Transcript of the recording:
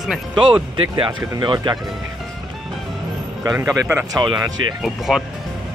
में। तो देखते हैं आज के दिन में और क्या करेंगे। करण का पेपर अच्छा हो जाना चाहिए, वो बहुत।